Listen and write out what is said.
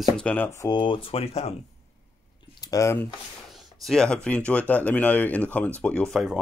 This one's going out for £20. So yeah, hopefully you enjoyed that. Let me know in the comments what your favourite